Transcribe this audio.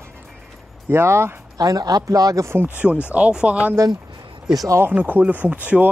Ja, eine Ablagefunktion ist auch vorhanden, ist auch eine coole Funktion.